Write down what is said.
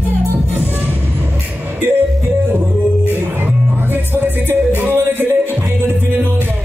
Yeah, yeah. Flex for the city, I'm gonna kill it. I ain't gonna feel no love.